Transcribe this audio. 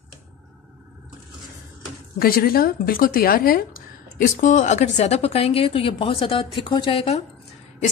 गजरेला बिल्कुल तैयार है। इसको अगर ज़्यादा पकाएंगे तो ये बहुत ज़्यादा थिक हो जाएगा।